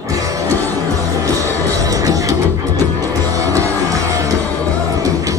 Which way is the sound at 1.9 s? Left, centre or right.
Right.